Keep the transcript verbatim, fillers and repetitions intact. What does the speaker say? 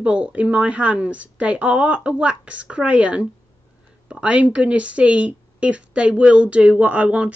In my hands. They are a wax crayon, but I'm going to see if they will do what I want.